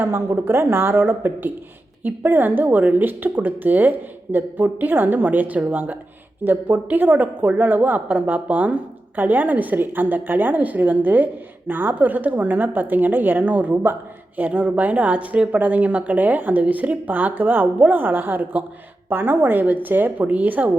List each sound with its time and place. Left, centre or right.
0.0 s a woman's voice: right